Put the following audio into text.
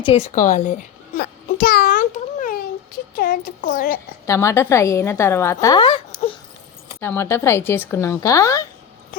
చేసుకోవాలి. మంచి చేసుకోవాలి. టమాటా ఫ్రై అయిన తర్వాత, టమాటా ఫ్రై చేసుకున్నాక.